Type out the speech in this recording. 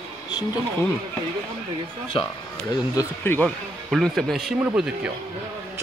신제품. 자, 레전드 스프리건 볼륨 7의 실물을 보여드릴게요.